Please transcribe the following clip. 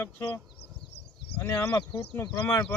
શકશો અને આમાં ફૂટનું પ્રમાણ પણ.